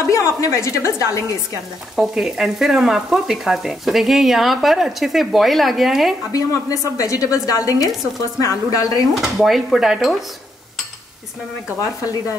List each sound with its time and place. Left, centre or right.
0.4 s a woman's voice: left
2.0 s speech: centre
6.3 s a woman's voice: left
9.2 s speech: centre